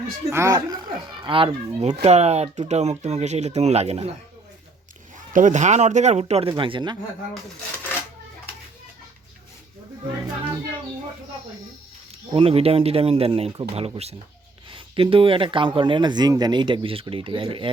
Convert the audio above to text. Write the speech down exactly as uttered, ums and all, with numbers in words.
আর আর ভুট্টা টুট্টা অমুক তমুক এসে এগুলো তেমন লাগে না। তবে ধান অর্ধেক আর ভুট্টা অর্ধেক ভাঙছেন না? হ্যাঁ, ধান অর্ধেক। কোনো ভিটামিন টিটামিন দেন নাই, খুব ভালো করছেন। কিন্তু একটা কাম করেন, এটা জিঙ্ক দেন, এইটা বিশেষ করে এইটা। এক-